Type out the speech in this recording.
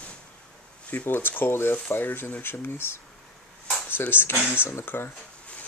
People, it's cold, they have fires in their chimneys. Set of skis on the car.